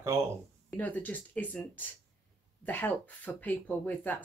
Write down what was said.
All. You know, there just isn't the help for people with that.